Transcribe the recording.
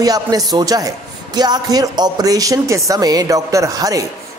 आपने सोचा है कि आखिर ऑपरेशन के समय डॉक्टर हरे